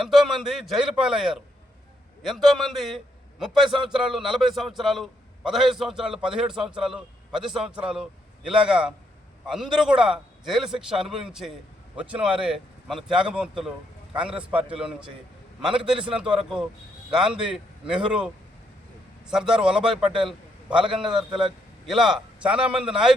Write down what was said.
ఎంతోమంది జైలు పాలయ్యారు. ఎంతోమంది 30 సంవత్సరాలు, 40 సంవత్సరాలు, 15 సంవత్సరాలు, 17 సంవత్సరాలు, 10 సంవత్సరాలు ఇలాగా అందరూ కూడా జైలు శిక్ష అనుభవించి వచ్చిన వారే మన త్యాగమూర్తులు కాంగ్రెస్ పార్టీలో నుంచి. మనకు తెలిసినంత వరకు గాంధీ, నెహ్రూ, సర్దార్ వల్లభాయ్ పటేల్, బాలగంగాధర్ తిలక్ ఇలా చాలామంది నాయకులు.